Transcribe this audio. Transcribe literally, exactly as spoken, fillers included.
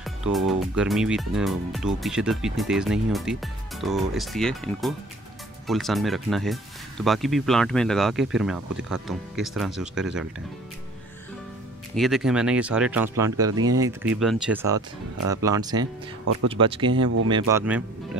तो गर्मी भी, धूप की शिद्दत भी इतनी तेज़ नहीं होती, तो इसलिए इनको फुल सन में रखना है। तो बाकी भी प्लांट में लगा के फिर मैं आपको दिखाता हूँ किस तरह से उसका रिज़ल्ट है। ये देखें, मैंने ये सारे ट्रांसप्लांट कर दिए हैं, तकरीबन छः सात प्लांट्स हैं और कुछ बच गए हैं, वो मैं बाद में।